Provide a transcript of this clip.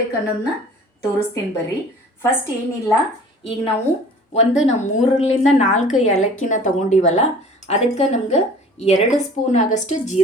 ಅನ್ನೋದನ್ನ ತೋರಿಸ್ತೀನಿ ಬರ್ರಿ. ಫಸ್ಟ್ ಏನಿಲ್ಲ, ಈಗ ನಾವು 3ರಿಂದ 4 ಏಲಕ್ಕಿನ ತೊಗೊಂಡಿವಲ್ಲ, ಅದಕ್ಕೆ ನಮ್ಗೆ 2 ಸ್ಪೂನ್ ಆಗಷ್ಟು.